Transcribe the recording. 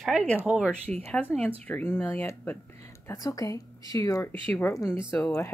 Try to get hold of her. She hasn't answered her email yet, but that's okay. She wrote me, so I